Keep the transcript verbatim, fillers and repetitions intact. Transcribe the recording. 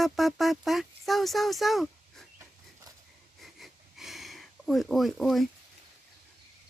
ปะปะปะเศร้าเศร้าเศร้า โอ้ยโอ้ยโอ้ย